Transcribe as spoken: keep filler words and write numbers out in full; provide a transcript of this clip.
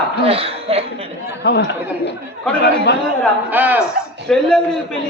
కొడుకు నీకు తెలియదురా. ఆ. పెళ్ళి నీకు పెళ్లి.